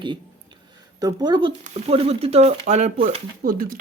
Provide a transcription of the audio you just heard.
কি? তো পরিবর্তিত অয়লার পদ্ধতিটা।